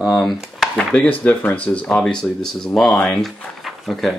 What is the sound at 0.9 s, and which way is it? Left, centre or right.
Speech, left.